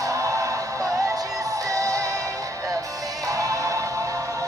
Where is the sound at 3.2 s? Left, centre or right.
Right.